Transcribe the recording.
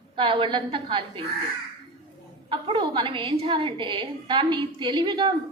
ఒళ్ళంతా కాలిపోయింది. అప్పుడు మనం ఏం చేయాలంటే దాన్ని తెలివిగా.